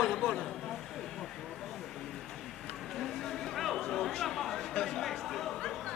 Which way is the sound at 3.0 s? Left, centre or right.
Centre.